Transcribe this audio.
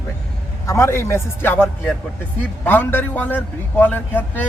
আমার এই মেসেজটি আবার ক্লিয়ার করতেছি। বাউন্ডারি ওয়ালের ব্রিক ওয়ালের ক্ষেত্রে।